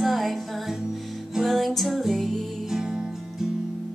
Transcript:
Life I'm willing to leave.